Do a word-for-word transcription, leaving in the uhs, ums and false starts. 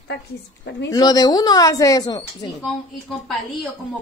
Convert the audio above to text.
Taquis, permiso. Lo de uno hace eso. Y con, y con palillo, como.